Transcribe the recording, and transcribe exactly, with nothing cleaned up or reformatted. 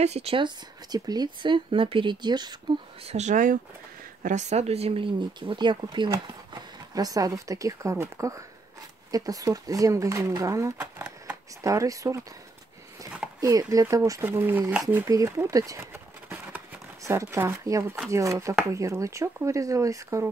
Я сейчас в теплице на передержку сажаю рассаду земляники. Вот я купила рассаду в таких коробках. Это сорт Зенга Зингана, старый сорт. И для того, чтобы мне здесь не перепутать сорта, я вот сделала такой ярлычок, вырезала из коробки.